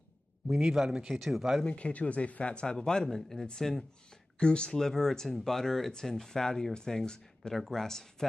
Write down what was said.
We need vitamin K2. Vitamin K2 is a fat-soluble vitamin, and it's in goose liver, it's in butter, it's in fattier things that are grass-fed.